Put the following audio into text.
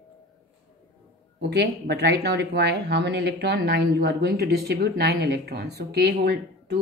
Okay, but right now require how many electron? 9. You are going to distribute 9 electrons. So K hold 2